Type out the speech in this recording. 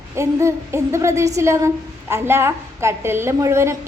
എന്ത് എന്ത് പ്രതീക്ഷിച്ചില്ലെന്ന്? അല്ല, കട്ടിലിൽ മുഴുവനും.